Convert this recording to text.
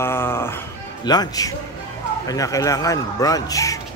Lunch. Kanya kailangan brunch.